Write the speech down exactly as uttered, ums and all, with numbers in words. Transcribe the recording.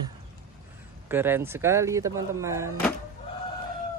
Keren sekali teman-teman.